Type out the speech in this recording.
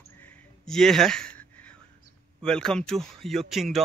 ये है welcome to your kingdom.